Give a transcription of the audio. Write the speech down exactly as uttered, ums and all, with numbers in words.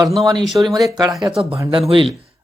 अर्णव आणि ईश्वरीमध्ये कडाक्याचं भांडण होईल.